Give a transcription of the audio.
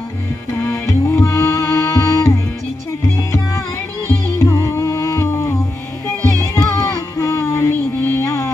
मारू आज छतरानी हो, कल राखा मेरे।